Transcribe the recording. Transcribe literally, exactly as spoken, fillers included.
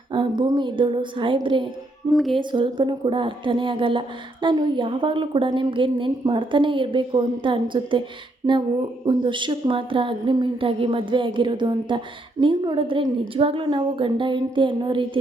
ಭೂಮಿ ಇದ್ದವಳು, ಸಾಹೇಬ್ರೆ ನಿಮಗೆ ಸ್ವಲ್ಪನೂ ಕೂಡ ಅರ್ಥನೇ ಆಗಲ್ಲ, ನಾನು ಯಾವಾಗಲೂ ಕೂಡ ನಿಮಗೆ ನೆನ್ಪು ಮಾಡ್ತಾನೇ ಇರಬೇಕು ಅಂತ ಅನಿಸುತ್ತೆ. ನಾವು ಒಂದು ವರ್ಷಕ್ಕೆ ಮಾತ್ರ ಅಗ್ರಿಮೆಂಟಾಗಿ ಮದುವೆ ಆಗಿರೋದು ಅಂತ, ನೀವು ನೋಡಿದ್ರೆ ನಿಜವಾಗ್ಲೂ ನಾವು ಗಂಡ ಹೆಂಡ್ತಿ ಅನ್ನೋ ರೀತಿ.